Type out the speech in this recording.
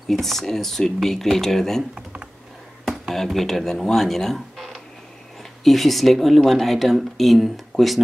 which should be greater than 1, you know. If you select only one item in question.